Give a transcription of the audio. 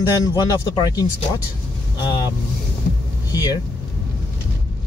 And then one of the parking spot here.